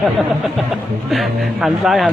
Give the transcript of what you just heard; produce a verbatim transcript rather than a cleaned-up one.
หันซ้ายหัน